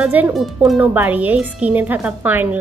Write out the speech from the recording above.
collagen উৎপন্ন বাড়িয়ে স্কিনে থাকা ফাইন